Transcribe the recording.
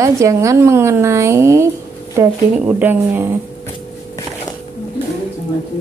Jangan mengenai daging udangnya.